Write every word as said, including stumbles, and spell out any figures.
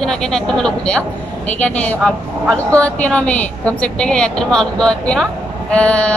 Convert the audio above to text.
දෙනවා කියන්නේ ඇත්තටම ලොකු දෙයක්. ඒ කියන්නේ අලුත් බවක් තියෙනවා මේ කන්සෙප්ට් එකේ, ඇත්තටම අලුත් බවක් තියෙනවා.